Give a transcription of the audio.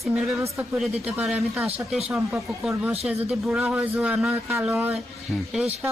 সিমের ব্যবস্থা করে দিতে পারে, আমি তার সাথে সম্পর্ক করব। সে যদি বুড়া হয়, জোয়ান হয়, কালো হয়, রিক্সা।